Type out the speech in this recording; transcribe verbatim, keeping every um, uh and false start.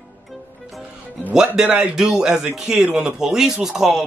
What did I do as a kid when the police was called?